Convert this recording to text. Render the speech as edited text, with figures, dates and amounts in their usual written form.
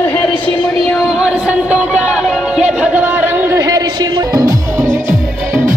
है ऋषि मुनियों और संतों का, ये भगवा रंग है ऋषि मुनि।